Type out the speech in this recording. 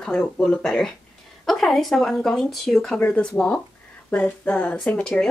Color will look better. Okay, so I'm going to cover this wall with the same material.